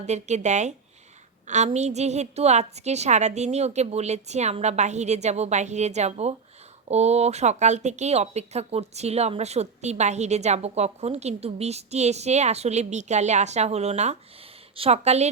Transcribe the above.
আমাদেরকে দেয়। আমি যেহেতু আজকে সারাদিনই ওকে বলেছি আমরা বাহিরে যাব বাহিরে যাব, ও সকাল থেকেই অপেক্ষা করছিল আমরা সত্যি বাহিরে যাব কখন, কিন্তু বৃষ্টি এসে আসলে বিকালে আসা হলো না। সকালের।